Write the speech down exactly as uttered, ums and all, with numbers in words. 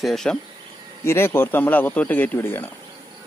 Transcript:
ശേഷം ഇരയെ കോർത്ത് നമ്മൾ അകത്തോട്ട് കയറ്റി വിടുകയാണ്.